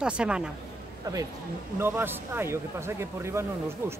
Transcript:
A semana. A ver, novas hai, o que pasa é que por riba non nos gusta.